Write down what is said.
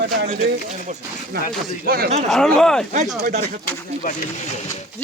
আনারুল ভাই।